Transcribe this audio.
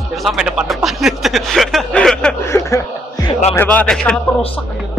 Itu sampai depan-depan itu. Ramai banget ya kan. Sangat perusak.